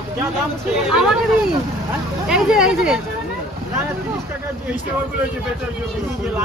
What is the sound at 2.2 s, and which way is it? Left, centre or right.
Speech, centre.